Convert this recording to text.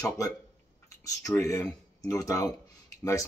Chocolate straight in, no doubt. Nice.